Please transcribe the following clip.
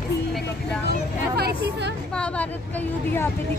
सीखने को मिला। महाभारत का युद्ध यहाँ पे।